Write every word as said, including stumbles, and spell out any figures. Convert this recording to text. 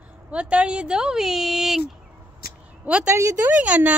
What are you doing? What are you doing, anak?